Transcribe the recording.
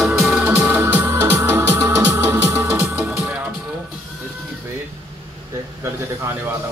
अब मैं आपको इसकी बेस टेस्ट करके दिखाने वाला हूँ।